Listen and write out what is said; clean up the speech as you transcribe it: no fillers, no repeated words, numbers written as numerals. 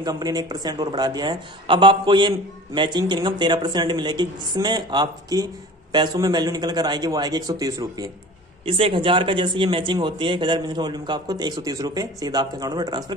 Company ने 1% और बढ़ा दिया है। अब आपको ये मैचिंग की इनकम 13% मिलेगी, जिसमें आपकी पैसों में वैल्यू निकल कर आएगी वो आएगी 130 रुपये। इस 1000 का जैसे ये मैचिंग होती है 1000 बिजनेस वॉल्यूम का आपको तो 130 रुपये सीधा आपके अकाउंट में ट्रांसफर।